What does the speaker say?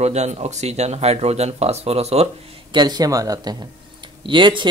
Nitrogen, oxygen, hydrogen, phosphorus और calcium आ जाते हैं। ये 6।